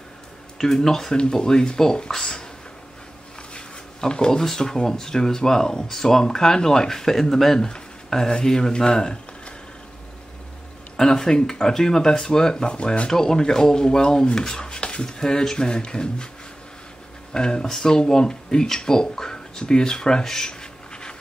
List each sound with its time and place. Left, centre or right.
0.6 s speech: centre
3.5 s a sound: left
4.4 s speech: centre
8.1 s speech: left
11.0 s speech: left
12.6 s speech: left
13.1 s speech: centre
17.3 s speech: left